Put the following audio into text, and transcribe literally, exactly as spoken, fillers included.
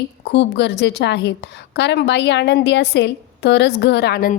खूप गरजेच्या आहेत, कारण बाई आनंदी असेल तरच घर आनंदी.